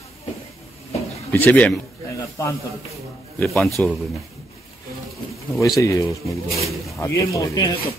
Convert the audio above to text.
पीछे भी है. आएगा 500 रुपये. ये 500 रुपये में. वैसे ही है, उसमें भी तो हाथ तो ये मोटे हैं.